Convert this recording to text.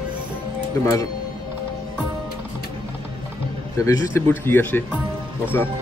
Dommage. J'avais juste les boules qui gâchaient. Pour ça.